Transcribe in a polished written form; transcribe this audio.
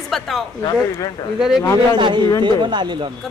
बताओ. इधर एक इव्हेंट आहे, इव्हेंट. म्हणून आलेलो आम्ही.